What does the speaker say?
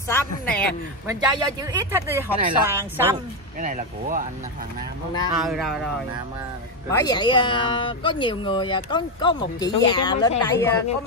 Sâm nè, mình cho vô chữ ít hết đi, hột xoàn sâm. Cái này là của anh Hoàng Nam. Hoàng Nam. Rồi. Hoàng Nam, bởi vậy có nhiều người, có một chị già lên đây có.